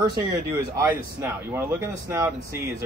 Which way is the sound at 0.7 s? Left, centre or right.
Centre.